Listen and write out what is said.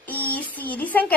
Y si dicen que